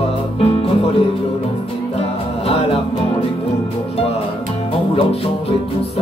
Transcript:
Contre les violences d'État, alarmant les gros bourgeois, en voulant changer tout ça.